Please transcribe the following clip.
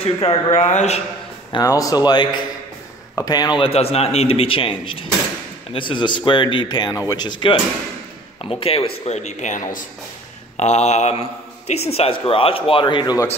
Two-car garage, and I also like a panel that does not need to be changed. And this is a square D panel, which is good. I'm okay with square D panels. Decent sized garage. Water heater looks